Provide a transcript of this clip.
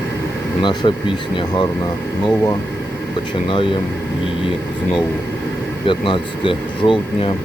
Наша пісня гарна нова, починаємо її знову. 15 жовтня.